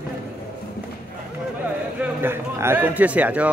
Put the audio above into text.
Cũng chia sẻ cho.